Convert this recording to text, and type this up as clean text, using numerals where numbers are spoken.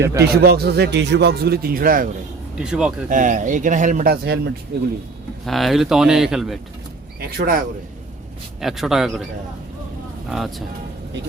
Tissue box আছে, tissue বক্সগুলি 300 টাকা করে। Tissue box. হ্যাঁ, এখানে হেলমেট আছে, হেলমেট এগুলি। হ্যাঁ, এগুলি তো অনেক হেলমেট। 100 টাকা করে। 100 টাকা করে। হ্যাঁ। আচ্ছা।